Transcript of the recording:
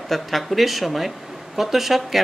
অর্থাৎ ঠাকুরের সময় কত সব।